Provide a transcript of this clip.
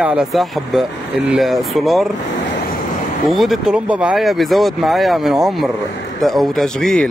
على سحب السولار. وجود الطلمبة معايا بيزود معايا من عمر أو تشغيل.